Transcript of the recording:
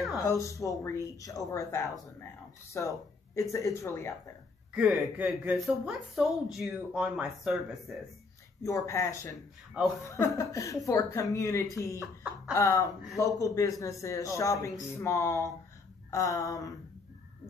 Posts will reach over 1,000 now. So it's really out there. Good, good, good. So what sold you on my services? Your passion. Oh. For community, local businesses, shopping small.